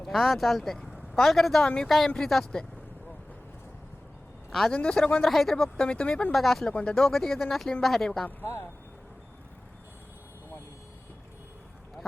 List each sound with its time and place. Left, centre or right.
0.0 s speech: centre
1.6 s speech: centre
4.7 s speech: centre
5.2 s speech: centre
5.8 s speech: centre
6.3 s speech: centre
6.7 s speech: centre